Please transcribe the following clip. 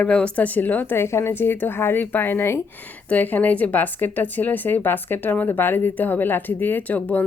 ব্যবস্থা ছিল। তো এখানে যেহেতু হাঁড়ি পায় নাই, তো এখানে এই যে বাস্কেটটা ছিল সেই বাস্কেটটার মধ্যে বাড়ি দিতে হবে লাঠি দিয়ে চোখ বন্ধ।